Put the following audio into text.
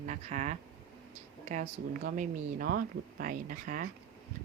นะคะ 90 ก็ไม่มีเนาะหลุดไปนะคะ